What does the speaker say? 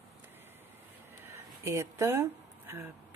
Это